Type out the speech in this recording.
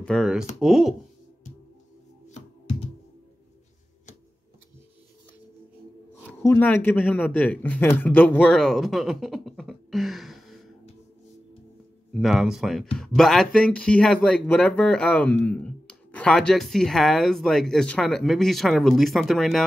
Reverse. Ooh. Who not giving him no dick? The world. No, I'm just playing. But I think he has like whatever projects he has, like is trying to, maybe he's trying to release something right now.